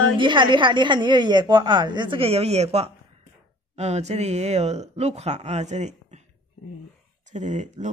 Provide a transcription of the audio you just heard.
厉害厉害厉害！你有眼光啊，这个有眼光。嗯，这里也有落款啊，这里，这里落。